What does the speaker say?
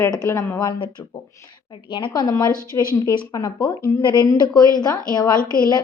இடத்துல நம்ம வாழ்ந்துட்டுருப்போம். பட் எனக்கும் அந்த மாதிரி சுச்சுவேஷன் ஃபேஸ் பண்ணப்போ இந்த 2 கோயில் தான் என் வாழ்க்கையில்.